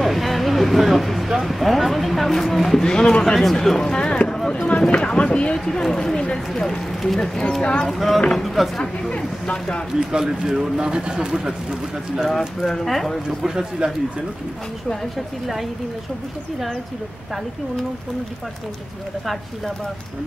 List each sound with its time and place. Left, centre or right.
0.0 s a sound: centre
2.8 s speech: left
3.8 s a sound: centre
4.6 s speech: left
5.7 s speech: centre
6.9 s speech: centre
7.2 s speech: centre
7.8 s speech: centre
9.5 s speech: left
9.9 s speech: centre
12.3 s speech: centre
13.4 s speech: centre
14.9 s speech: centre